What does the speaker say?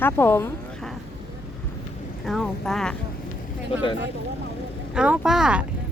ครับผมค่ะ เอาป้า เอาป้า